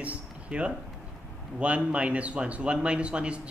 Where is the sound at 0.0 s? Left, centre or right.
Right.